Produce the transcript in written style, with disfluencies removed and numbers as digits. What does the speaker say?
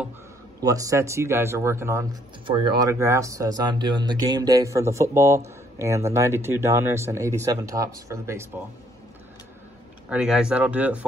What sets you guys are working on for your autographs, as I'm doing the game day for the football and the 92 Donruss and 87 Topps for the baseball. Alrighty guys, that'll do it for